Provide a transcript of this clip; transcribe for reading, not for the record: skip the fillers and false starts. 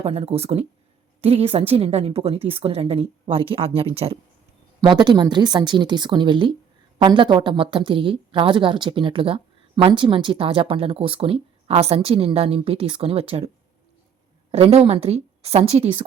పండ్లను కోసుకుని తిరిగి సంచి నిండా నింపుకొని తీసుకుని రండని వారికి ఆజ్ఞాపించారు. మొదటి మంత్రి సంచిని తీసుకుని వెళ్ళి పండ్ల తోట మొత్తం తిరిగి రాజుగారు చెప్పినట్లుగా మంచి మంచి తాజా పండ్లను కోసుకుని ఆ సంచి నిండా నింపి తీసుకుని వచ్చాడు. రెండవ మంత్రి సంచి తీసుకు.